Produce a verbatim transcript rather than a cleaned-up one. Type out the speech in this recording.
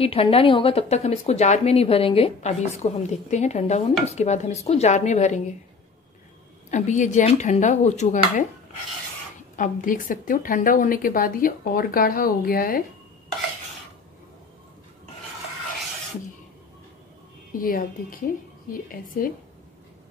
ये ठंडा नहीं होगा तब तक हम इसको जार में नहीं भरेंगे। अभी इसको हम देखते हैं ठंडा होना, उसके बाद हम इसको जार में भरेंगे। अभी ये जैम ठंडा हो चुका है, आप देख सकते हो ठंडा होने के बाद ये और गाढ़ा हो गया है। ये, ये आप देखिए, ये ऐसे।